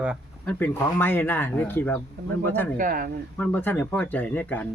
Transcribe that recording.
มันเป็นของใหม่นะเลยคิดว่ามันบ่ทันได้ กล้ามัน มันบ่ทันได้พอใจในการ